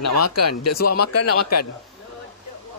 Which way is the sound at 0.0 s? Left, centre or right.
Left.